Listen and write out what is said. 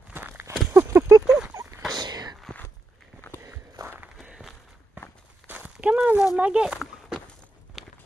Come on, little nugget.